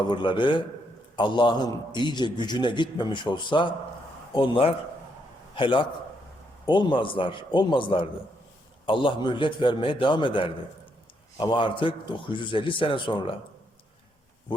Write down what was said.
Tavırları Allah'ın iyice gücüne gitmemiş olsa onlar helak olmazlardı. Allah mühlet vermeye devam ederdi. Ama artık 950 sene sonra bu